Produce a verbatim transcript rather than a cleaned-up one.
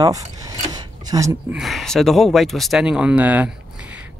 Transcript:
Off. So, so the whole weight was standing on the.